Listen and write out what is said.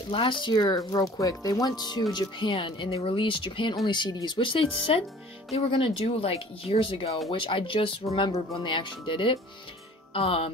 Last year, real quick, they went to Japan and they released Japan-only CDs, which they said they were gonna do like years ago, which I just remembered when they actually did it.